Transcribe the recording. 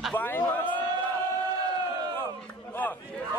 Vai mastigar. Ó, ó.